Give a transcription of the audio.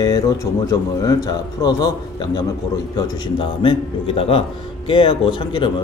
그대로 조물조물 자 풀어서 양념을 고루 입혀 주신 다음에 여기다가 깨하고 참기름을.